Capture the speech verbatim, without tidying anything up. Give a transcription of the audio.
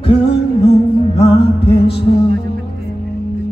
그 눈앞에서.